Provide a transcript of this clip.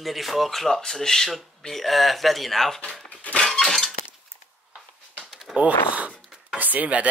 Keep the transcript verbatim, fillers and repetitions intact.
Nearly four o'clock, so they should be uh, ready now. Oh, they seem ready.